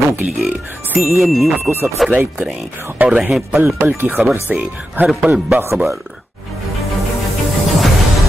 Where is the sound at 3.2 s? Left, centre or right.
Centre.